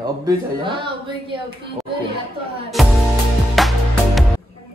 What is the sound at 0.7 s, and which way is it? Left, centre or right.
Music, centre.